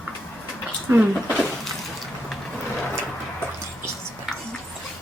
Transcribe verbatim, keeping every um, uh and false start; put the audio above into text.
Mm.